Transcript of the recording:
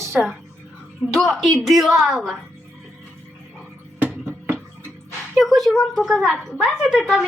До ідеала. Я хочу вам показати. Бачите, там